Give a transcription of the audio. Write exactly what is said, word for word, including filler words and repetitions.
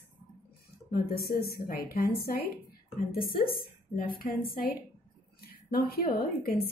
Now this is right hand side and this is left hand side. Now here you can